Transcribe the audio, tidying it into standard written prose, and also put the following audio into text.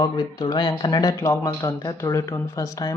With ತುಳುವ. ಯಾನ್ Kannada vlog ಮಲ್ತೊಂತೆ, ತುಳುಟು ಉಂದು ಫಸ್ಟ್ ಟೈಮ್.